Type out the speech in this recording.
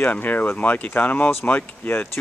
I'm here with Mike Economos. Mike, you had a